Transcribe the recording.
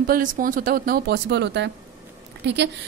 Response होता है उतना वो पॉसिबल होता है, ठीक है।